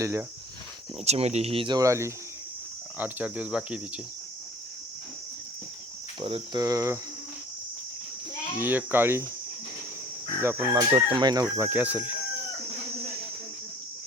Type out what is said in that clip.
याच्यामध्ये ही जवळ आली, 8-4 दिवस बाकी आहे तिचे. परत ही एक काळी, हिला पण मला तर वाटतं महिनाभर बाकी असेल.